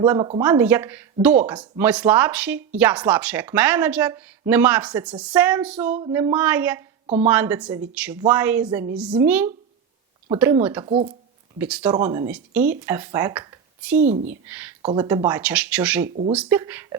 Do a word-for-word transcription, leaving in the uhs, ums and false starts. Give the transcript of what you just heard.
Проблеми команди як доказ: ми слабші, я слабший як менеджер, немає все це сенсу, немає. Команда це відчуває, замість змін отримує таку відстороненість і ефект тіні. Коли ти бачиш чужий успіх,